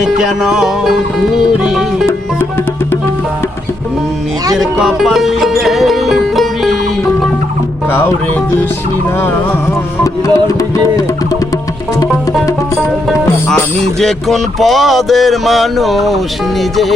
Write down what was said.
কেন ঘুরি, নিজের কপাল নিজেই পুরি, কাউরে দোষী না। আমি যে কোন পদের মানুষ নিজে।